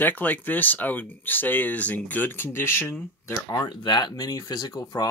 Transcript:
Deck like this, I would say, is in good condition. There aren't that many physical problems.